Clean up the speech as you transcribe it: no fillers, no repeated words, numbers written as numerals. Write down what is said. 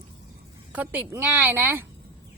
เขาติดง่ายนะ